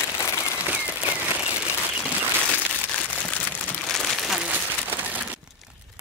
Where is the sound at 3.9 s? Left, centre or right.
Centre.